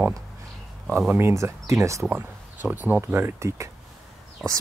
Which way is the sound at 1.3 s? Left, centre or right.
Right.